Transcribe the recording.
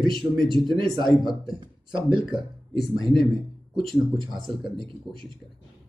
विश्व में जितने साई भक्त हैं सब मिलकर इस महीने में कुछ न कुछ हासिल करने की कोशिश करें।